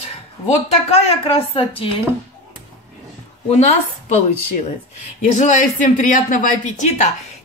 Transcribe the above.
Вот такая красотень у нас получилась. Я желаю всем приятного аппетита.